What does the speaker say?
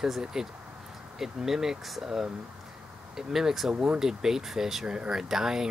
Because it mimics a wounded baitfish or a dying